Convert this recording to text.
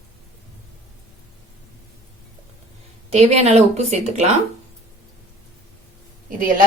தேவையான அளவு உப்பு சேர்த்துக்கலாம். இது எல்லா